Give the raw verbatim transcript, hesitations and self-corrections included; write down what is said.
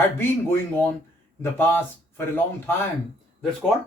Had been going on in the past for a long time. That's called.